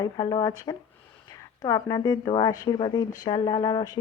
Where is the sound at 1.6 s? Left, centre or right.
Centre.